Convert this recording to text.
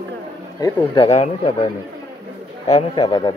Itu sudah kawan siapa ini? Kawan siapa tadi?